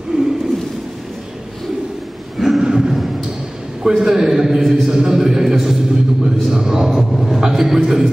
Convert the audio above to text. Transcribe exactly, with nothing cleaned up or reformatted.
Questa è la chiesa di Sant'Andrea che ha sostituito quella di San Rocco. Anche questa è.